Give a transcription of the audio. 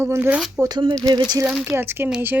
বন্ধুরা, প্রথমে ভেবেছিলাম কি আজকে মেয়ের।